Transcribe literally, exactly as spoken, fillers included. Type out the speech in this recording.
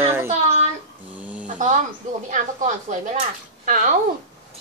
อาร์มซะก่อน นี่ อะตอมดูของพี่อาร์มซะก่อนสวยไหมล่ะ เอา